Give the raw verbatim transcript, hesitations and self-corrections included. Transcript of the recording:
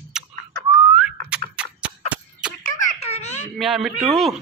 मियाँ मिट्टू।